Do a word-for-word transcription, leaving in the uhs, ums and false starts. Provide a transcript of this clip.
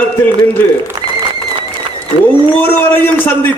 நின்று ஒவ்வொருவரையும் சந்தித்து.